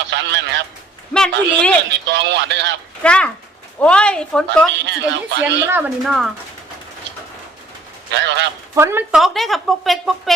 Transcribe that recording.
ฝันแม่นครับ แม่นอีหลี ฝันเมื่อคืนนี่ต่องวดด้วยครับ จ้า โอ้ย ฝนตก สิได้ยินเสียงบ่เนาะบัดนี้เนาะ ไหนบ่ครับ ฝนมันตกเด้ค่ะ ปกเปกปกเป